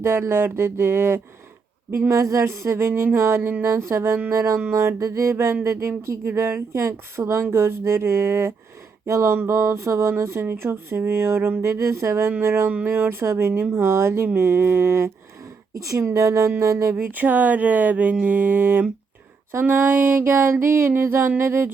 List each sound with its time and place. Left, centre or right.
0.0 s music: right
2.0 s music: right
4.3 s music: right
4.9 s music: right
9.0 s a sound: right
9.5 s music: right
10.1 s music: right
10.4 s music: right
11.6 s music: right
15.8 s a sound: right
16.6 s speech: right
17.0 s speech: right
19.6 s music: right